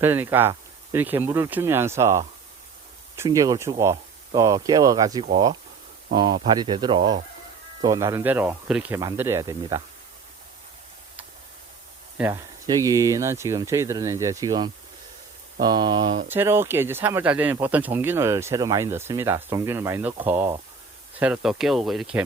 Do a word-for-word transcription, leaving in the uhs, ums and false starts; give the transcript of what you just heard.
그러니까 이렇게 물을 주면서 충격을 주고 또 깨워 가지고 어, 발이 되도록 또 나름대로 그렇게 만들어야 됩니다. 야, 여기는 지금 저희들은 이제 지금 어, 새롭게 이제 삼월달 되면 보통 종균을 새로 많이 넣습니다. 종균을 많이 넣고 새로 또 깨우고 이렇게.